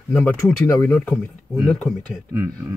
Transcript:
Number 2, thina we're not committed.